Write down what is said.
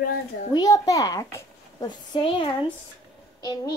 We are back with Sans and me.